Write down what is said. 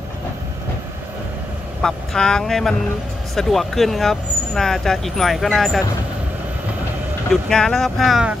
ปรับทางให้มันสะดวกขึ้นครับ น่าจะอีกหน่อยก็น่าจะ หยุดงานแล้วครับ